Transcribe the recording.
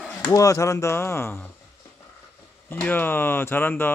우와, 잘한다. 이야, 잘한다.